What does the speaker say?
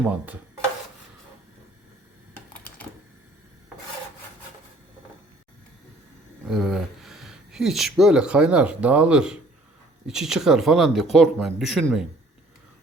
Mantı. Evet. Hiç böyle kaynar, dağılır, içi çıkar falan diye korkmayın, düşünmeyin.